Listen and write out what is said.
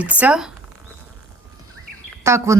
Так.